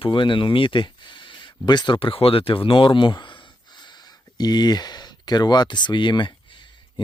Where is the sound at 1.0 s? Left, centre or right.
Left.